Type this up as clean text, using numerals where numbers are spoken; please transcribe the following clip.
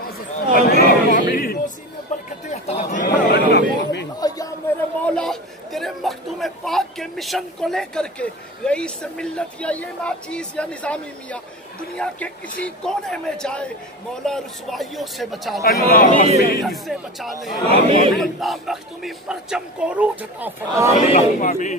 आमीन। रोज़ी में बरकतें अता फरमा। या मेरे मौला, तेरे मखदूम पाक के मिशन को लेकर के रईस मिल्लत या ये नाचीज़ या निज़ामी मियाँ दुनिया के किसी कोने में जाए, मौला रुसवाइयों से बचा ले, से बचा ले। अल्लाह मखदूमी परचम को रूह अता फरमा।